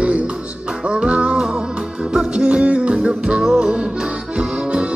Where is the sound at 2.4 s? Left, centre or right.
Right.